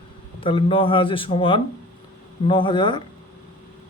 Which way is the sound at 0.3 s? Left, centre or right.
Centre.